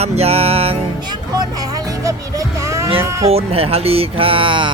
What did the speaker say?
ามอย่าง เมี่ยงโคนไหฮาลีก็มีด้วยจ้า เมียงโคนไหฮาลีค่ะ